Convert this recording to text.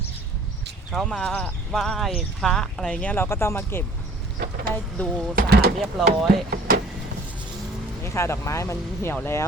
เขามาไหว้พระอะไรเงี้ยเราก็ต้องมาเก็บ ให้ดูสะอาดเรียบร้อย นี่ค่ะ ดอกไม้มันเหี่ยวแล้ว